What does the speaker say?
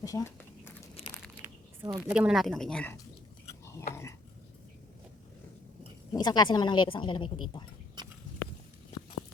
Ito siya. So, lagyan muna natin ng ganyan. Ayan. Yung isang klase naman ng lettuce ang ilalagay ko dito.